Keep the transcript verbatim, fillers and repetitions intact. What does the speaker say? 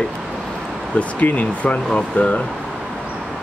The skin in front of the.